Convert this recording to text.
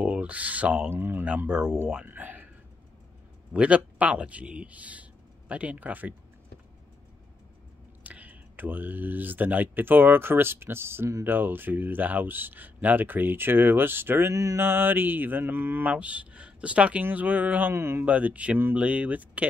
Old song number 1, With Apologies by Dan Crawford. 'Twas the night before Christmas, and all through the house not a creature was stirring, not even a mouse. The stockings were hung by the chimney with care.